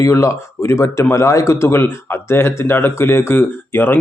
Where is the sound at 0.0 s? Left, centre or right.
Left.